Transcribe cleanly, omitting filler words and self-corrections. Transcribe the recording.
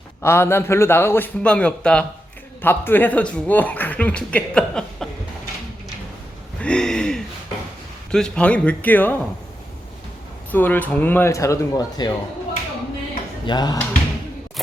아, 난 별로 나가고 싶은 마음이 없다. 밥도 해서 주고 그럼 좋겠다. 도대체 방이 몇 개야? 숙소를 정말 잘 얻은 것 같아요. 야.